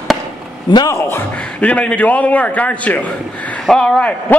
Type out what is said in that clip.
No! You're gonna make me do all the work, aren't you? All right.